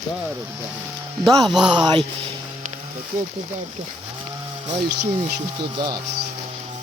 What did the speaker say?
Подарок дам. Давай. Такого подарка маю сумнів, що хто дасть.